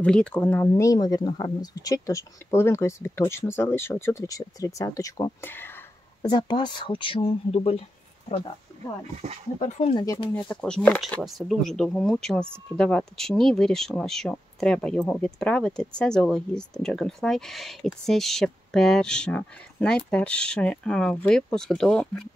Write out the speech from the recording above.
Влітку вона неймовірно гарно звучить, тож половинку я собі точно залишу, оцю тридцяточку запас хочу дубль продати. Далі. На парфум, над яким я також мучилася, дуже довго мучилася, продавати чи ні. Вирішила, що треба його відправити. Це Zoologist Dragonfly. І це ще найперший випуск до